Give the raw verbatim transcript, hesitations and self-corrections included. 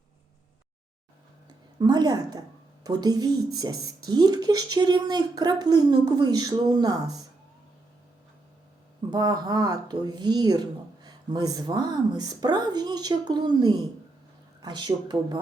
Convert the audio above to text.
Малята, подивіться, скільки ж чарівних краплинок вийшло у нас. Багато, вірно, ми з вами справжні чаклуни. А щоб побачити,